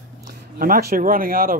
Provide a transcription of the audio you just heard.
I'm actually running out of